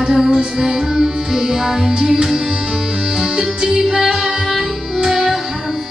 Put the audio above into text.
Shadows live behind you. The deeper I will have.